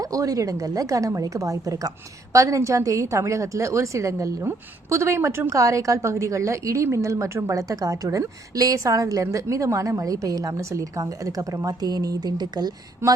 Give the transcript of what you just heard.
ஓரிரு இடங்கள்ல கனமழைக்கு வாய்ப்பு இருக்காம். 15ஆம் தேதி தமிழகத்துல ஒரு சில இடங்களிலும் புதுவை மற்றும் காரைக்கால் பகுதிகளில் இடி மின்னல் மற்றும் பலத்த காற்றுடன் லேசானதிலிருந்து மிதமான மழை பெய்யலாம்னு சொல்லியிருக்காங்க. அதுக்கப்புறமா தேனி, திண்டுக்கல்,